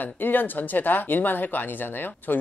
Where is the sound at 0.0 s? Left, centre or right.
Left.